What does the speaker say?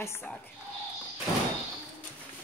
I suck.